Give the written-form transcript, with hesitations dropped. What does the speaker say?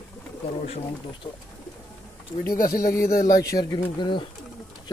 करो शौक दोस्तो। वीडियो कैसी लगी ते लाइक शेयर जरूर करेओ।